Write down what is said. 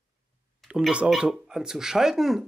Um das Auto anzuschalten.